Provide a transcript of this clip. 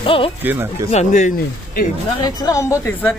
Oh. Ke na caisse. Na ndeni. Na retire mbote eza.